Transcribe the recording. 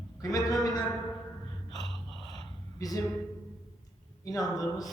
Kıymetli müminler, bizim inandığımız